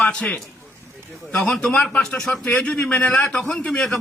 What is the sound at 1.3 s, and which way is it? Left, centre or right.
A man's voice, centre.